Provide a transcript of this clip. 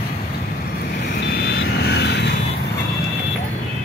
(no speech)